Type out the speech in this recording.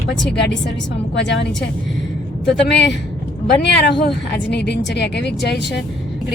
પછી ગાડી સર્વિસમાં મૂકવા જવાની છે. તો તમે બન્યા રહો. આજની દિનચર્યા કેવી જાય છે.